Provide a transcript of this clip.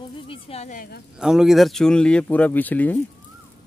वो भी पीछे आ जाएगा। हम लोग इधर चुन लिए, पूरा बीछ लिए।